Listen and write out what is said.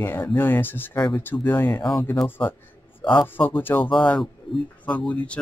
A million subscribers, 2 billion. I don't give no fuck. I fuck with your vibe. We fuck with each other.